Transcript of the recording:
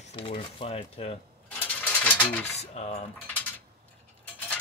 4 and 5 to produce.